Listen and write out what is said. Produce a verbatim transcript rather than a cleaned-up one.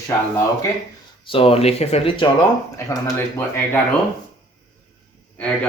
ইনশাআল্লাহ। ওকে, সো লিখে ফেলি, চলো। এখন আমরা লিখবো এগারো, এগারো।